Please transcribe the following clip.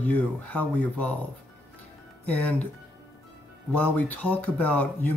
You, How We Evolve. And while we talk about